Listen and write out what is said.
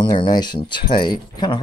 On there nice and tight. Kind of